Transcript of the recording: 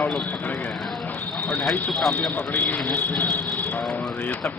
लोग पकड़े गए हैं और 250 कापियाँ पकड़ी गई हैं और ये सब।